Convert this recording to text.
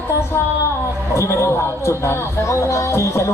กาชา พี่ไม่ได้ผ่านจุดนั้น พี่แค่